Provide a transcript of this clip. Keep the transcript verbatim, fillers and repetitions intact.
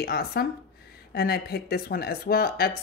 Awesome. And I picked this one as well, X.